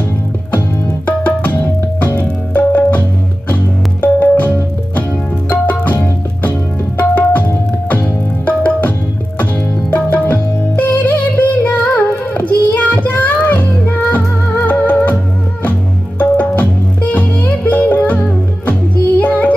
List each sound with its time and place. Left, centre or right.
0.8 s music: left
7.0 s tabla: left
9.4 s music: left
16.2 s music: left